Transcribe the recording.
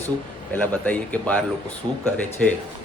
શું પહેલાં બતાવીએ કે બહાર લોકો શું કરે છે.